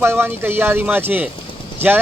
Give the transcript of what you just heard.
પડવાની તૈયારીમાં છે. જ્યારે